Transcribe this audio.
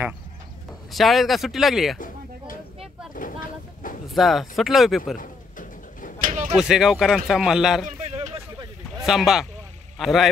हा. शाळेत का सुट्टी लागली का? जा, सुटला होय पेपर. पुसेगावकरांचा मल्हार सांबा राय.